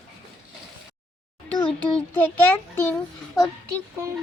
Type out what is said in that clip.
2, 2 থেকে 3 অব্দি কোন।